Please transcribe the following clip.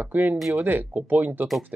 100円利用で5ポイント特典。